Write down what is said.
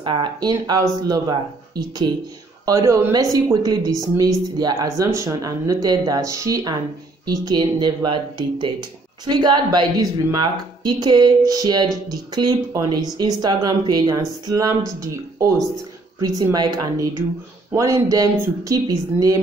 Her in-house lover, Ike, although Mercy quickly dismissed their assumption and noted that she and Ike never dated. Triggered by this remark, Ike shared the clip on his Instagram page and slammed the hosts, Pretty Mike and Nedu, warning them to keep his name.